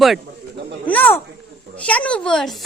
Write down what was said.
Bird. No, Shanu birds.